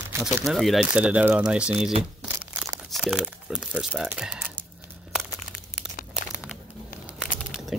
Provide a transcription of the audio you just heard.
Let's open it up. Figured I'd set it out all nice and easy. Let's get it with the first pack. I think.